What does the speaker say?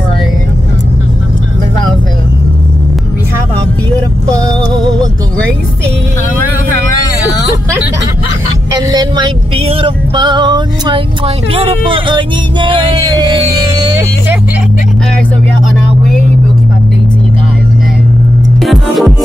We have our beautiful Gracie. Hello, hello. And then my beautiful, beautiful Onyinye. All right, so we are on our way. We'll keep updating you guys, okay?